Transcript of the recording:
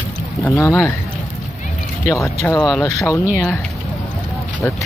Nó này giờ họ chờ là sau nha.